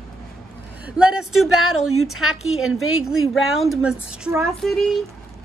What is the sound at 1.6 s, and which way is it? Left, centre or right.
Speech, left.